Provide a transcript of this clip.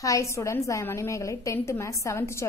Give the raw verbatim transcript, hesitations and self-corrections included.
Hi students, I am Manimegalai, tenth maths seventh.